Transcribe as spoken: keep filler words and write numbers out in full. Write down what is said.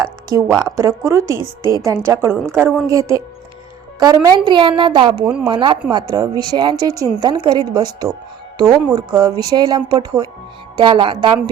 किंवा प्रकृतीच ते त्यांच्याकडून करवून घेते. कर्मेंद्रियांना दाबून मनात मात्र विषयांचे चिंतन करीत बसतो तो मूर्ख विषयलंपट होय. त्याला दांभिक.